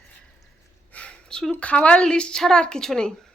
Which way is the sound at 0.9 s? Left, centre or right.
Centre.